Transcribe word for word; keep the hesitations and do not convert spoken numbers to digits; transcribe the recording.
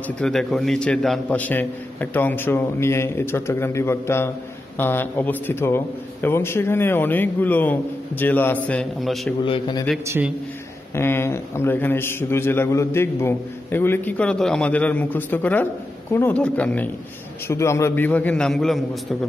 চিত্রে দেখো, নিচে ডান পাশে একটা অংশ নিয়ে এই চট্টগ্রাম বিভাগটা অবস্থিত এবং সেখানে অনেকগুলো জেলা আছে, আমরা সেগুলো এখানে দেখছি। আমরা এখানে শুধু জেলাগুলো দেখব। এগুলো কি করা দরকার, আমাদের আর মুখস্থ করার কোনো দরকার নেই, শুধু আমরা বিভাগের নামগুলো মুখস্থ করব।